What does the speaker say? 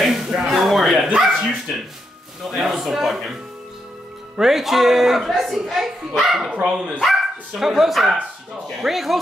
Don't worry. Yeah, this is Houston. No animals don't bug him. Rachie! But the problem is, Come closer. Bring it closer.